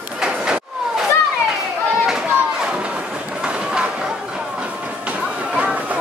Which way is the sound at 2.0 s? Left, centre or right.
Centre.